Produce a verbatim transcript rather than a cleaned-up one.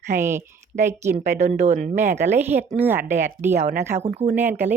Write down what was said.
ให้ได้กินไปดนๆ แม่ก็เลยเฮ็ดเนื้อแดดเดียวนะคะ คุณครูแนนก็เลย